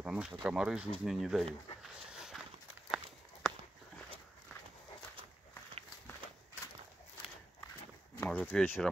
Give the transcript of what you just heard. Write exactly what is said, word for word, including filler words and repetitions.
Потому что комары жизни не дают. Может, вечером.